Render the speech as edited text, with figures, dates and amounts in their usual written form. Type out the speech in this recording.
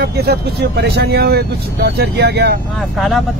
आपके साथ कुछ परेशानियां हुई, कुछ टॉर्चर किया गया? हाँ, काला।